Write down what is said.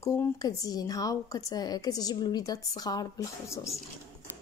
كتزينها وكتعجب الوليدات الصغار بالخصوص.